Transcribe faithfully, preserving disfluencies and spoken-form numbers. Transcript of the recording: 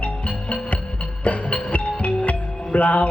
เรา